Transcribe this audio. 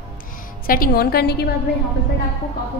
setting on करने के बाद में यहाँ पर फ्रेंड आपको काफ़ी